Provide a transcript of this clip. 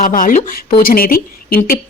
వాళ్ళు పూజ అనేది ఇంటి